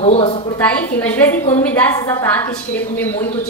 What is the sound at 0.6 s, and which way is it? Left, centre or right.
A woman's voice, centre.